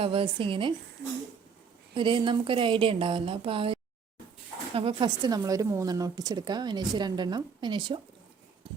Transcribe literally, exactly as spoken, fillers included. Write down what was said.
Flowers ഇങ്ങനെ ഒരു നമുക്കൊരു ഐഡിയ ഉണ്ടാവുമല്ലോ. അപ്പോൾ ആ അപ്പോൾ ഫസ്റ്റ് നമ്മളൊരു മൂന്നെണ്ണം ഒട്ടിച്ചെടുക്കുക. അതിനുശേഷം രണ്ടെണ്ണം, അതിനുശേഷം.